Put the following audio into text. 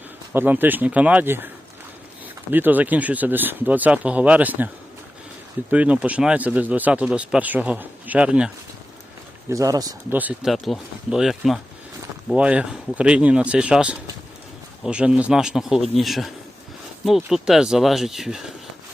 В Атлантичній Канаді літо закінчується десь 20 вересня, відповідно починається десь 20-21 червня. І зараз досить тепло, до як буває в Україні на цей час вже значно холодніше. Ну, тут теж залежить.